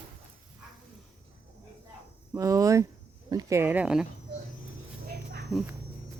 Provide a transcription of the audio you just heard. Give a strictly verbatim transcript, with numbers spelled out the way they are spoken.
โอ้ย มันแก่แล้วนะ